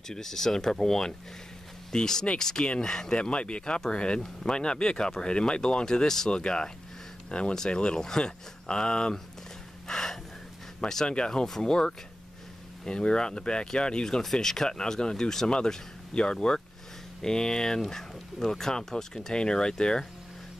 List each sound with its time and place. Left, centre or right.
0.1 s speech: centre
2.6 s speech: left
6.0 s speech: centre
9.8 s gasp: centre
10.8 s speech: centre
11.1 s speech: left
14.2 s speech: centre